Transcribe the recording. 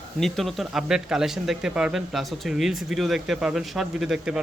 নিত্য নতুন update collection দেখতে পারবেন, প্লাস হচ্ছে রিলস ভিডিও দেখতে পারবেন, শর্ট ভিডিও দেখতে পারবেন।